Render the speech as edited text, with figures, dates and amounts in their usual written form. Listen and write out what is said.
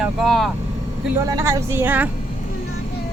เราก็ขึ้นรถแล้วนะคะ FC นะคะ